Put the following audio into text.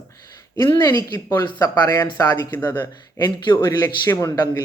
ഇന്ന് എനിക്കിപ്പോൾ പറയാൻ സാധിക്കുന്നത്, എനിക്ക് ഒരു ലക്ഷ്യമുണ്ടെങ്കിൽ.